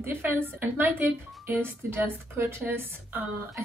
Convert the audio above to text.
Difference. And my tip is to just purchase a